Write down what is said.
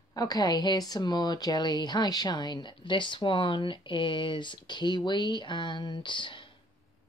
Okay, here's some more jelly high shine. This one is kiwi and